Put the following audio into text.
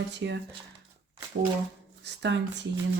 По станції.